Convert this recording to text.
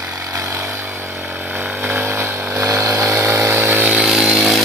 (no speech)